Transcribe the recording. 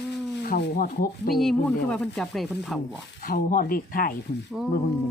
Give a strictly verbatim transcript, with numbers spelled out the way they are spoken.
เข้าฮอดหก ไม่ยีมุ่นคือว่าเพิ่นจับได้เพิ่นเฒ่าบ่ เข้าฮอดเลขท้ายพุ่น โอ้ เมื่อมื้อ